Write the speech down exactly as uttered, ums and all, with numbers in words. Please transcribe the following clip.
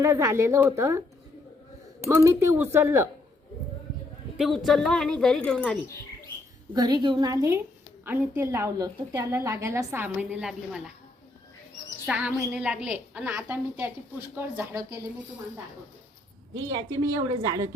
झालेलं होतं. मग मी ते उचललं, ते उचललं आणि घरी घेऊन आली. घरी घेऊन आले आणि ते लावलं, तर त्याला लागायला सहा महिने लागले मला, सहा महिने लागले. आणि आता मी त्याची पुष्कळ झाडं केले, मी तुम्हाला दाखवते. ही याचे मी एवढे झाडं.